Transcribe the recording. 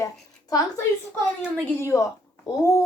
Tank da Yusuf Kağan'ın yanına gidiyor. Oo.